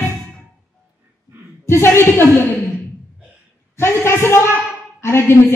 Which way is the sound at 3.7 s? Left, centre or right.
Left.